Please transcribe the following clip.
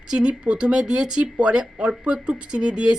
চিনি প্রথমে দিয়েছি, পরে অল্প একটু চিনি দিয়েছি।